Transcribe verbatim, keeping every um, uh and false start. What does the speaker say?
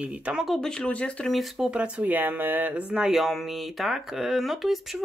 To mogą być ludzie, z którymi współpracujemy, znajomi, tak? No tu jest